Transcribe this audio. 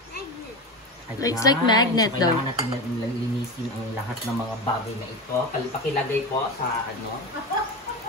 Ayan. It's like magnet So, kailangan natin linisin ang lahat ng mga bagay na ito. Pakilagay po sa ano.